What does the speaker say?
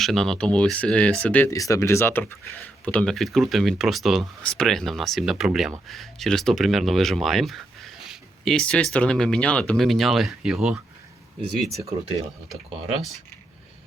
Машина на тому сидить, і стабілізатор, потім як відкрутимо, він просто спригне в нас, і буде проблема. Через то примерно вижимаємо. І з цієї сторони ми міняли, то ми міняли його звідси крутили. Отако раз.